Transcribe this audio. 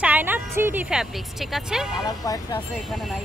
China 3D fabrics, ঠিক আছে? Colour কয়েকটা আছে এখানে নাই।